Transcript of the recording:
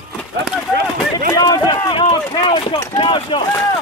Hit the arm, Jeff, the arm, power shot, power shot.